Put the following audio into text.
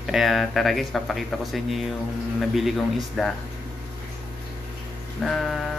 Kaya tara guys, papakita ko sa inyo yung nabili kong isda na.